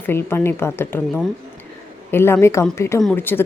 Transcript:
Fill பண்ணி பார்த்துட்டு இருந்தோம். எல்லாமே கம்ப்ளீட்டாக முடிச்சதுக்கு.